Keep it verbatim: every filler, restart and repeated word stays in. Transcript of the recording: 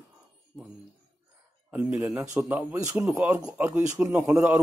अलि मिलेन सोध्न। अब स्कुल अर्को अर्को स्कुल नखोलेर अरू।